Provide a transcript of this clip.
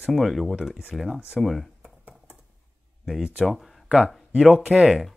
Smol 요거도 있을래나? Smol. 네, 있죠. 그러니까 이렇게.